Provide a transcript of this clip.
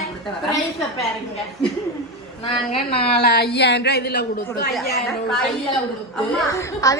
பிரைஸ பாருங்க. நாங்க 4 5000 ரூபாய் இதுல கொடுத்து, 5000 ரூபாய் கையில கொடுத்து. அது.